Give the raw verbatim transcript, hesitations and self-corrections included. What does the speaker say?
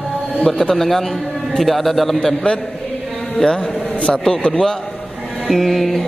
Berkaitan dengan tidak ada dalam template, ya, satu, kedua, hmm,